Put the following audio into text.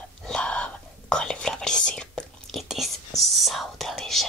Love cauliflower soup. It is so delicious.